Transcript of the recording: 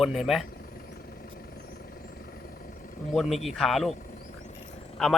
นเห็นไหม ข้างบนมีกี่ขาลูก เอามา